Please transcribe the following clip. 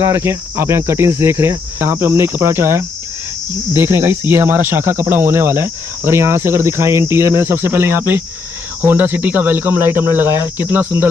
लगा रखे हैं, आप यहाँ कटिंग्स देख रहे हैं। यहाँ पे हमने कपड़ा चढ़ाया, देख रहे हैं गाइस, ये हमारा शाखा कपड़ा होने वाला है। अगर यहाँ से अगर दिखाएं इंटीरियर में, सबसे पहले यहाँ पे होंडा सिटी का welcome light हमने लगाया है, कितना सुंदर।